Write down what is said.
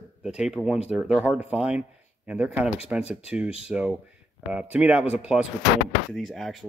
The taper ones, they're hard to find, and they're kind of expensive too. So to me, that was a plus with going to these axles.